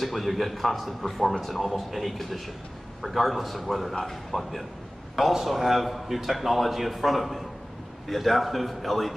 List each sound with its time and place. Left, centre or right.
0.0 s a man's voice: centre